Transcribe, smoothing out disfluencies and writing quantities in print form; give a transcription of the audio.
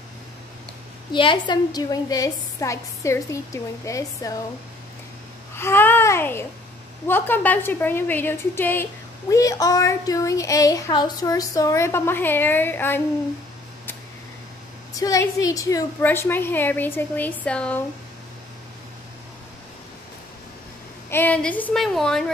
Yes, I'm doing this, like seriously doing this, so. Hi! Welcome back to a brand new video. Today, we are doing a house tour. Sorry about my hair. I'm too lazy to brush my hair, basically, so. And this is my wand.